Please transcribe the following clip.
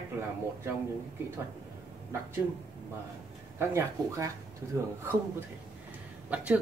Là một trong những kỹ thuật đặc trưng mà các nhạc cụ khác thường thường không có thể bắt chước.